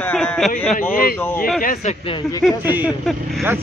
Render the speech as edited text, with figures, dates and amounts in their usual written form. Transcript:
है, ये बोल दो। ये कह सकते हैं, ये कह सकते हैं।